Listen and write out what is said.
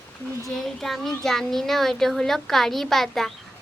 যেটা আমি জানি না ওইটা হলো কারি পাতা।